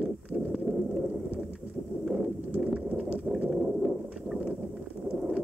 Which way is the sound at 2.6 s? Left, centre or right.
Centre.